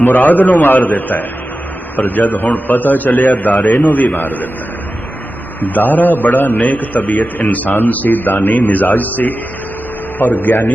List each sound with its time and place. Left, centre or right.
0.0 s a man's voice: left
5.5 s a man's voice: left